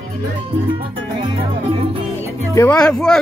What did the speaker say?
Que baje el fuego.